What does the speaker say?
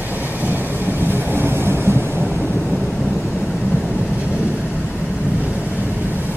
(no speech)